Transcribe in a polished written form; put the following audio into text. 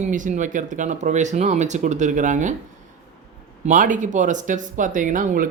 Machine வைக்கிறதுக்கான ப்ரொவிஷனும் அமைச்சு கொடுத்துருக்குறாங்க. மாடிக்கு போகிற ஸ்டெப்ஸ் பார்த்தீங்கன்னா உங்களுக்கு.